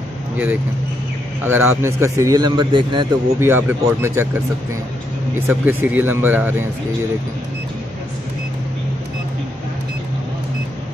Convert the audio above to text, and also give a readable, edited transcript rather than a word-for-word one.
ये देखें, अगर आपने इसका सीरियल नंबर देखना है तो वो भी आप रिपोर्ट में चेक कर सकते हैं। ये सबके सीरियल नंबर आ रहे हैं इसके, ये देखें।